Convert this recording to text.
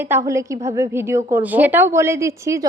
তাহলে কিভাবে ভিডিও করব সেটাও বলে দিচ্ছি।